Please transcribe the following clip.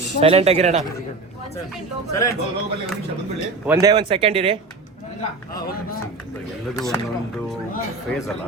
Silent ಆಗಿರೋಣ. ಒಂದೇ ಒಂದು second ಇರಿ. ಎಲ್ಲದೂ ಒಂದೊಂದು ಫೇಸ್ ಅಲ್ಲ.